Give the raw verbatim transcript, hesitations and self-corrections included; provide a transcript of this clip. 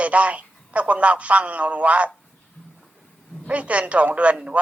ได้ ถ้าคนมาฟังว่า ไม่เกินสองเดือนว่า